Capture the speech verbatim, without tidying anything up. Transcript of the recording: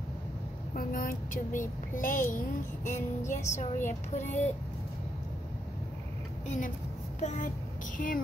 We're going to be playing, and yes, sorry, I put it in a bad camera.